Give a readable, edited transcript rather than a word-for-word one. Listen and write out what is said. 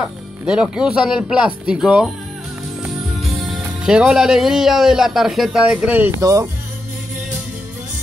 De los que usan el plástico. Llegó la alegría de la tarjeta de crédito.